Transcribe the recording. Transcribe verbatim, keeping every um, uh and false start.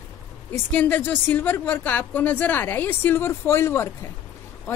इसके अंदर जो सिल्वर वर्क आपको नजर आ रहा है ये silver foil work है। और।